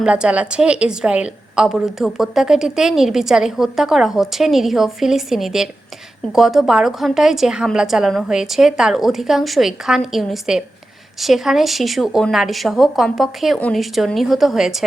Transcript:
হামলা চালাচ্ছে ইসরায়েল। অবরুদ্ধ উপত্যকাটিতে নির্বিচারে হত্যা করা হচ্ছে নিরীহ ফিলিস্তিনিদের। গত ১২ ঘণ্টায় যে হামলা চালানো হয়েছে তার অধিকাংশই খান ইউনিসে। সেখানে শিশু ও নারীসহ কমপক্ষে ১৯ জন নিহত হয়েছে।